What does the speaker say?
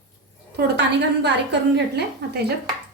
थोडं पाणी घालून बारीक करून घेतले. आता ह्याच्यात.